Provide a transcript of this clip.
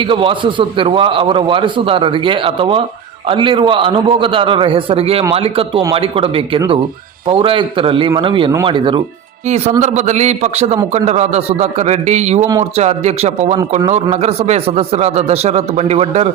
ಈಗ ವಾಸಿಸುತ್ತಿರುವ ಅವರ ವಾರಸುದಾರರಿಗೆ ಅಥವಾ ಅಲ್ಲಿರುವ ಅನುಭೋಗದಾರರ ಹೆಸರಿಗೆ ಮಾಲೀಕತ್ವ ಮಾಡಿಕೊಡಬೇಕೆಂದು ಪೌರಾಯುಕ್ತರಲ್ಲಿ ಮನವಿಯನ್ನು ಮಾಡಿದರು. ಈ ಸಂದರ್ಭದಲ್ಲಿ ಪಕ್ಷದ ಮುಖಂಡರಾದ ಸುಧಾಕರ್ ರೆಡ್ಡಿ, ಯುವ ಮೋರ್ಚಾ ಅಧ್ಯಕ್ಷ ಪವನ್ ಕೊಣ್ಣೂರ್, ನಗರಸಭೆಯ ಸದಸ್ಯರಾದ ದಶರಥ್ ಬಂಡಿವಡ್ಡರ್,